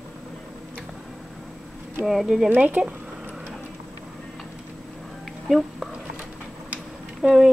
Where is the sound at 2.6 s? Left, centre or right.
Right.